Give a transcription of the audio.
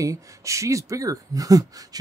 She's bigger.